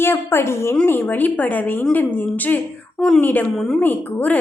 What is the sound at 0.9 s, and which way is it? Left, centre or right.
A child's voice, left.